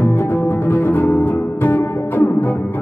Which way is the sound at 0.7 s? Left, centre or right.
Left.